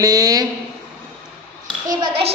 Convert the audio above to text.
हे बघा.